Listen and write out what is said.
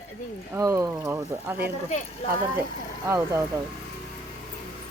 ಓ ಹೌದು, ಅದೇನು ಅದರದ್ದೇ. ಹೌದು ಹೌದು ಹೌದು.